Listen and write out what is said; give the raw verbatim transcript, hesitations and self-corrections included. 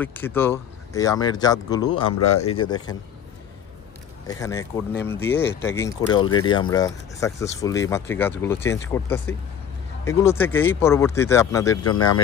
পরীক্ষিত এই আমের জাতগুলো আমরা এই যে দেখেন এখানে কোড নেম দিয়ে ট্যাগিং করে অলরেডি আমরা সাকসেসফুলি মাতৃগাছগুলো চেঞ্জ করতেছি। এগুলো থেকেই পরবর্তীতে আপনাদের জন্য আমের।